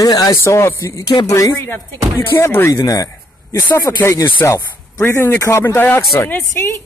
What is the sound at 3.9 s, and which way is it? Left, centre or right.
A man's voice, left.